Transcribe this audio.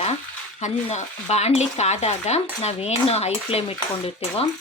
ಬಾಣಲಿ ಕಾದಾಗ ನಾವೇನು high flame ಇಟ್ಕೊಂಡಿರ್ತೀವೋ.